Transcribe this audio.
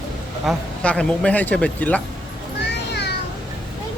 อ่ะชาไข่มุกไม่ให้เชอร์เบตกินละ ไม่เอา